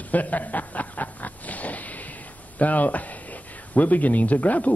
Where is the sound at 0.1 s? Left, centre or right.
Left.